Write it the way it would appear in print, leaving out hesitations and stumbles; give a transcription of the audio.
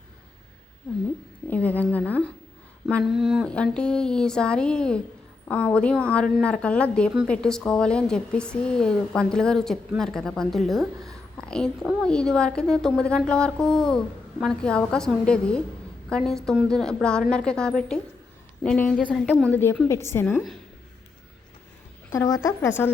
ఈ విధంగాన మనము అంటే ఈసారి ఉదయం 6:30 కల్లా దీపం పెట్టేసుకోవాలి అని చెప్పేసి పంతులు గారు చెప్తున్నారు కదా పంతులు. అయితే ఇది వరకు 9 గంటల వరకు మనకి అవకాశం ఉండేది, కానీ 9 ఇప్పుడు 6:30కే కాబట్టి నేను ఏం చేశానంటే ముందు దీపం పెట్టేశాను, తర్వాత ప్రసాదం.